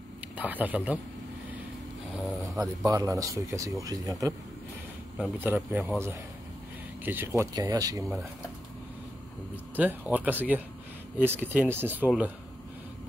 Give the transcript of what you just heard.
Taxta qildim. Haligi barlarni stoykasiga o'xshaydigan qilib. Mana bu tarafga ham hozir kecha qilayotgan yashigim mana bitta. Orqasiga eski tennisni stolni.